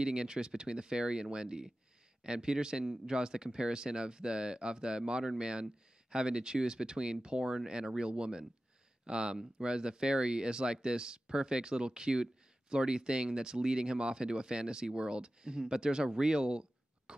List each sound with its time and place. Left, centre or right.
0.0 s speech: right